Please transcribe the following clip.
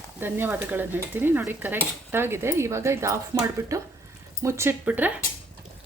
ಧನ್ಯವಾದಗಳನ್ನು ಹೇಳ್ತೀನಿ. ನೋಡಿ, ಕರೆಕ್ಟಾಗಿದೆ. ಇವಾಗ ಇದು ಆಫ್ ಮಾಡಿಬಿಟ್ಟು ಮುಚ್ಚಿಟ್ಬಿಟ್ರೆ.